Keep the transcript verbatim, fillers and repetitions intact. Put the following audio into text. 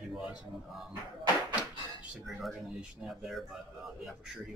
He was, and um, just a great organization they have there. But uh, yeah, for sure he.